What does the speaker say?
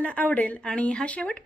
आवडेल आणि हा शेवट.